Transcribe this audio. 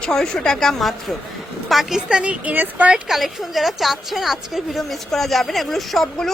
600 টাকা মাত্র। Pakistani inspired collection যারা চাচ্ছেন আজকের ভিডিও মিস করা যাবে না। এগুলো সবগুলো।